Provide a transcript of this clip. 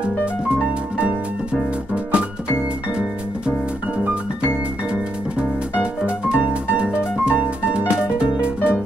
(no speech)